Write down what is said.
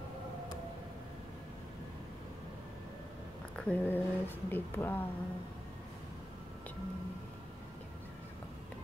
Aquarius, Libra, Gemini, Cancer, Scorpio.